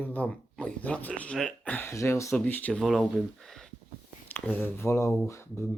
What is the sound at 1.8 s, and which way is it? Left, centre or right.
Speech, left.